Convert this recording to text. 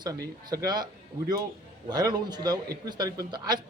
पोलिसांनी सगळा video viral होऊन सुद्धा 21 तारीखपर्यंत आज.